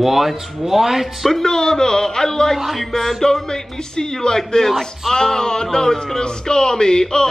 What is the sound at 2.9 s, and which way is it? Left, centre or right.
Speech, centre.